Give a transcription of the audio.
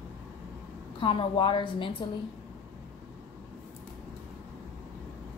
Calmer waters mentally.